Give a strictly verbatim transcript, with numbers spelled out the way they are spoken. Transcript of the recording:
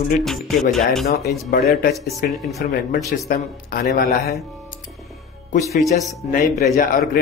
Unit के बजाय नौ inch बड़े touch screen infotainment system आने वाला है। कुछ फीचर्स नई ब्रेजा और।